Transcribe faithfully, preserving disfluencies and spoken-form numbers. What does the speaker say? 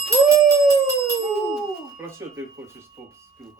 Про що ти хочеш поспілкуватися?